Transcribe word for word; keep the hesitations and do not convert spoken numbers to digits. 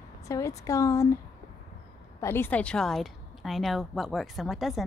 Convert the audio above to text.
So it's gone. But at least I tried. I know what works and what doesn't.